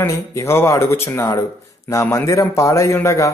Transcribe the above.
యెహోవా అడుగుచున్నాడు. నా మందిరం పాడైయుండగా.